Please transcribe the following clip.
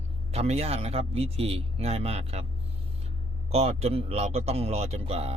ทำไม่ยากนะครับ วิธีง่ายมากครับ ก็จนเราก็ต้องรอจนกว่า